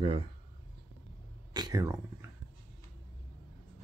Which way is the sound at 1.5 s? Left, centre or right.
Centre.